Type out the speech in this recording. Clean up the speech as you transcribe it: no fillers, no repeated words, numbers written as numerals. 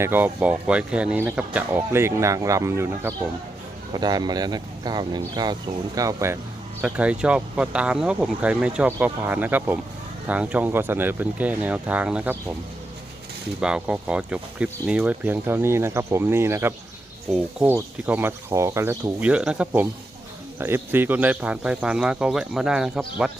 ก็บอกไว้แค่นี้นะครับ จะออกเลขนางรำอยู่นะครับผมก็ได้มาแล้วนะ91 90 98 ถ้าใครชอบก็ตามนะครับผมใครไม่ชอบก็ผ่านนะครับผมทางช่องก็เสนอเป็นแค่แนวทางนะครับผม พี่บ่าวก็ขอจบคลิปนี้ไว้เพียงเท่านี้นะครับผมนี่นะครับ ปู่โคตรที่เขามาขอกันและถูกเยอะนะครับผม ถ้า FC คนใดผ่านไปผ่านมาก็แวะมาได้นะครับ วัด